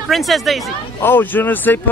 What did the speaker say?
Princess Daisy. Oh, je ne sais pas.